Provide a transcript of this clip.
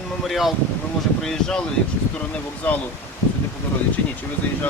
Меморіал, ви, може, проїжджали, якщо з сторони вокзалу сюди по дорозі, чи ні? Чи ви заїжджали?